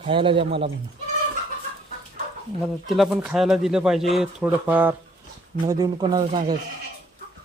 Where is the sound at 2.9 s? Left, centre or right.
Centre.